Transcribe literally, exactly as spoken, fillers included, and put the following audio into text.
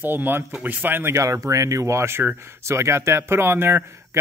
Full month, but we finally got our brand new washer. So I got that put on there.